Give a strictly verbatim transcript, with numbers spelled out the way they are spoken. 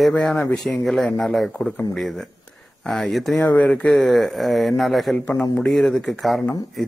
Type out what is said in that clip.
தேவையான விஷயங்களை என்னால் கொடுக்க முடியுது. எத்தனையோ பேருக்கு என்னால் ஹெல்ப் பண்ண முடியறதுக்கு காரணம்.